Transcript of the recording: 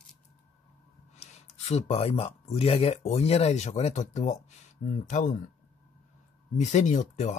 スーパーは今、売り上げ多いんじゃないでしょうかね、とっても。うん、多分、店によっては。